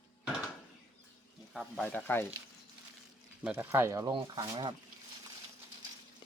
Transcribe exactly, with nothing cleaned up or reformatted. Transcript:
นี่ครับใบตะไคร้ ใบตะไคร้เอาลงขังนะครับ